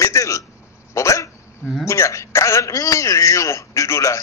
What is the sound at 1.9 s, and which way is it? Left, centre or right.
A man's voice, left.